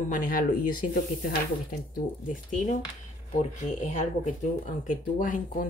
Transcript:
Manejarlo. Y yo siento que esto es algo que está en tu destino, porque es algo que tú, aunque tú vas en contra